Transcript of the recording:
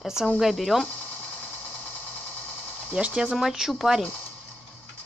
СМГ берем. Я ж тебя замочу, парень.